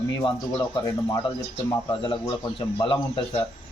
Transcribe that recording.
మీ వంతు కూడా ఒక రెండు మాటలు చెప్తే మా ప్రజలకు కూడా కొంచెం బలం ఉంటుంది సార్.